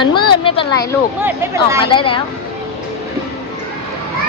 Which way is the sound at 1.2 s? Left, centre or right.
Centre.